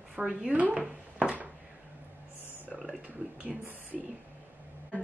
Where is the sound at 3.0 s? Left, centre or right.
Right.